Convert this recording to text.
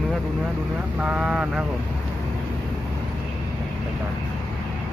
เนื้อดูเนื้อดูเนื้อนานนะครับผม จัดการ